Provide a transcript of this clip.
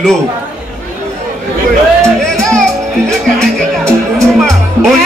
Hello. Onye.